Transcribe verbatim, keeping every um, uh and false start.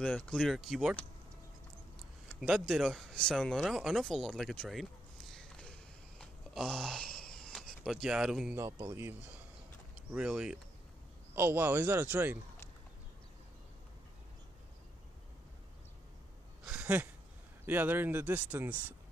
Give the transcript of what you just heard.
The clear keyboard. That did uh, sound an, an awful lot like a train. Uh, but yeah, I do not believe, really. Oh wow, is that a train? Yeah, they're in the distance.